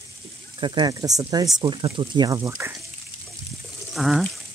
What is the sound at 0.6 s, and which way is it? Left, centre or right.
Speech, centre.